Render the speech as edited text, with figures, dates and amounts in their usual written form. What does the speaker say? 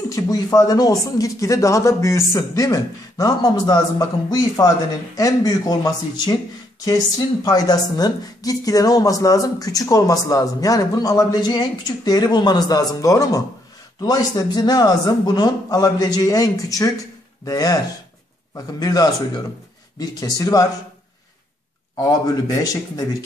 Ki bu ifade ne olsun? Gitgide daha da büyüsün, değil mi? Ne yapmamız lazım? Bakın bu ifadenin en büyük olması için kesrin paydasının gitgide ne olması lazım? Küçük olması lazım. Yani bunun alabileceği en küçük değeri bulmanız lazım. Doğru mu? Dolayısıyla bize ne lazım? Bunun alabileceği en küçük değer. Bakın bir daha söylüyorum. Bir kesir var. A bölü B şeklinde bir